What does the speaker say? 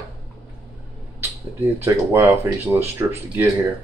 It did take a while for these little strips to get here.